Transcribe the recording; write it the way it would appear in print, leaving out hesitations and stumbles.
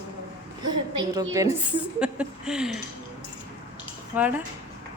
Europeans. വാടാ.